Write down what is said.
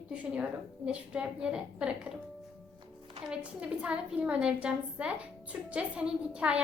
Düşünüyorum. Yine şuraya bir yere bırakırım. Evet, şimdi bir tane film önereceğim size. Türkçe Senin Hikayen.